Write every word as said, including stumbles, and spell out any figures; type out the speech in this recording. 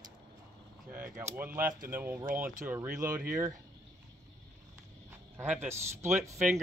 Okay, I got one left and then we'll roll into a reload here. I have this split finger.